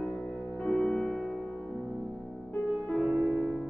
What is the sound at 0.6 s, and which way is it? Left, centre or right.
Music, centre.